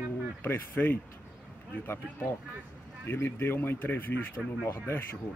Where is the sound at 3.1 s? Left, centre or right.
Left.